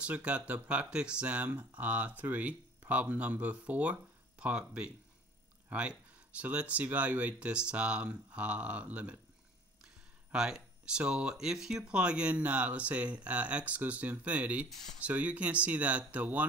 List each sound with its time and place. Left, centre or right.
0.0 s speech: centre
10.3 s speech: centre